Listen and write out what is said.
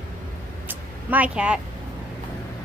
My cat.